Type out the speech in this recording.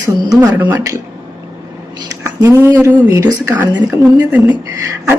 ഒന്നും മറന്നു മാറ്റില്ല. ഞാൻ ഈ ഒരു വീഡിയോസ് കാണുന്നതിനൊക്കെ മുന്നേ തന്നെ.